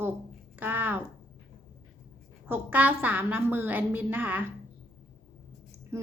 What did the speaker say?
6 9 693นะมือแอดมินนะคะ